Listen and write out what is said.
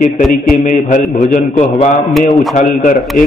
के तरीके में फल भोजन को हवा में उछालकर।